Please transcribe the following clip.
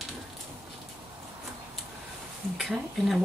Okay, and now